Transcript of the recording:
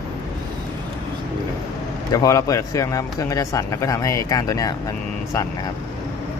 เดี๋ยวพอเราเปิดเครื่องนะครับ เครื่องก็จะสั่นแล้วก็ทำให้ก้านตัวเนี้ยมันสั่นนะครับ